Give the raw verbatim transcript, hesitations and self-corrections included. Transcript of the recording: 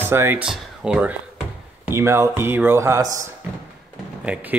Site or email e rojas at k.